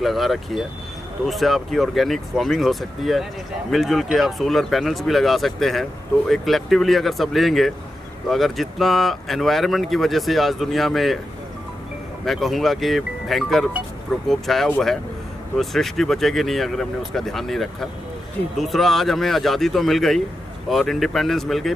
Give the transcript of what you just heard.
लगा रखी है, तो उससे आपकी ऑर्गेनिक फार्मिंग हो सकती है। मिलजुल के आप सोलर पैनल्स भी लगा सकते हैं। तो एक कलेक्टिवली अगर सब लेंगे तो अगर जितना एनवायरनमेंट की वजह से आज दुनिया में मैं कहूँगा कि भयंकर प्रकोप छाया हुआ है, तो सृष्टि बचेगी नहीं अगर हमने उसका ध्यान नहीं रखा। दूसरा, आज हमें आज़ादी तो मिल गई और इंडिपेंडेंस मिल गई।